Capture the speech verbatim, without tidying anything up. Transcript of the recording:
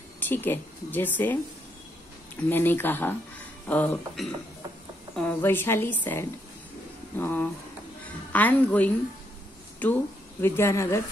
ठीक है, जैसे मैंने कहा, Vaishali said I am going to Vidyanagar.